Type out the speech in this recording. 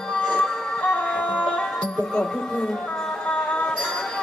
เดี๋ยวก่อนพี่เพลิน